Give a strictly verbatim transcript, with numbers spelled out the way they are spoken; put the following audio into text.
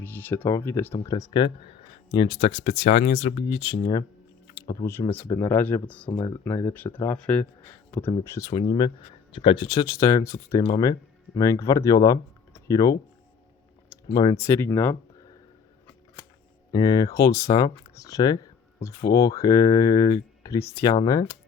Widzicie to? Widać tą kreskę. Nie wiem, czy tak specjalnie zrobili, czy nie. Odłożymy sobie na razie, bo to są naj- najlepsze trafy. Potem je przysłonimy. Czekajcie, czy czytałem, co tutaj mamy? Mamy Gvardiola, Hero. Mamy Cerina. E, Holsa z Czech. Z Włoch e, Christiane.